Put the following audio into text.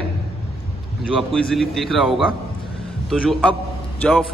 जो आपको इजीली दिख रहा होगा। तो जो अब जावा।